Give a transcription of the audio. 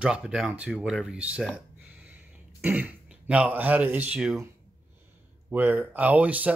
Drop it down to whatever you set. Now, I had an issue where I always set